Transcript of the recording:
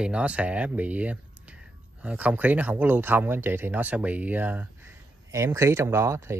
Thì nó sẽ bị không khí nó không có lưu thông các anh chị, thì nó sẽ bị ém khí trong đó. Thì.